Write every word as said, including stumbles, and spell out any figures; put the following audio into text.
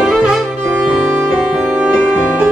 (no speech)